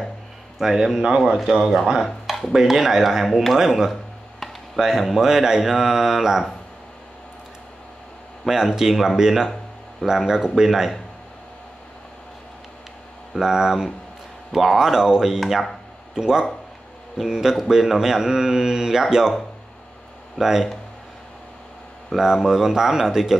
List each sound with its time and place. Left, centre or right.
0.7 s speech: centre
1.0 s speech: right
8.7 s speech: centre
13.4 s speech: centre
14.8 s speech: centre
20.3 s speech: centre
22.1 s speech: centre